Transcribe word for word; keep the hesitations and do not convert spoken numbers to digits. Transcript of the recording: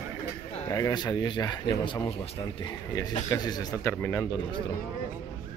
Ya, gracias a Dios ya, ya avanzamos bastante. Y así casi se está terminando nuestro,